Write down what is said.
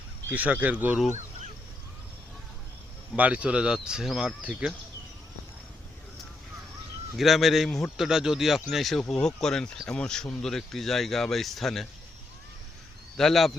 কৃষকের গরু বাড়ি চলে যাচ্ছে মাঠ থেকে। গ্রামের এই মুহূর্তটা যদি আপনি এসে উপভোগ করেন এমন সুন্দর একটি জায়গা বা স্থানে, তাহলে আপনি।